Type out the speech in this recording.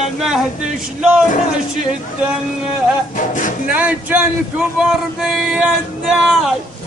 مهدي شلون أشده، لكن كبر بيداي.